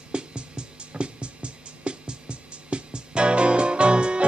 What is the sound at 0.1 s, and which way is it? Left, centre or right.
Music, right.